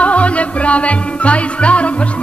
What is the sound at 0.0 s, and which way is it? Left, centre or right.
Music, left.